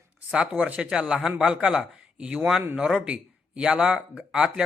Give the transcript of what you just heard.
7 वर्षाच्या लहान बालकाला युवान नरोटे याला आतल्या.